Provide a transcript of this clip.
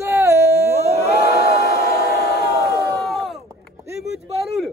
E muito barulho.